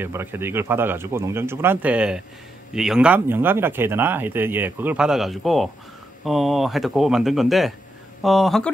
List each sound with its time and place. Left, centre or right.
0.0 s speech: centre